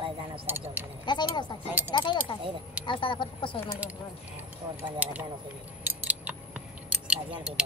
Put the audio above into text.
ځان استاد جوړ کړی. دا صحیح نه ده استاد؟ دا صحیح ده استاد؟ صحیح ده. او استاد خور په کوس منډو. کور باندې هغه جان وکړي. استادیان.